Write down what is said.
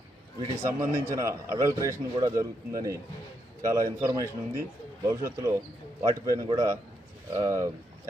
వీటికి సంబంధించిన అడల్ట్రేషన్ కూడా జరుగుతుందని చాలా ఇన్ఫర్మేషన్ ఉంది. భవిష్యత్తులో వాటిపైన కూడా.